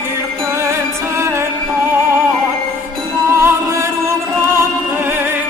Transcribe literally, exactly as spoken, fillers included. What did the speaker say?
Virgen.